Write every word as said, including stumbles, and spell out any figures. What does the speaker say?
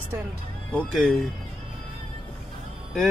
Stand. Okay.